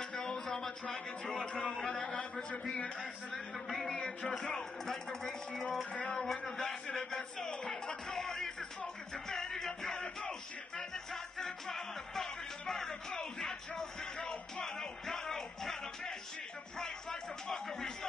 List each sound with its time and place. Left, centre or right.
0.0 s music: centre
1.6 s a man's voice: centre
2.0 s music: centre
3.6 s a man's voice: centre
3.9 s music: left
11.3 s music: centre
13.7 s music: left
14.6 s music: centre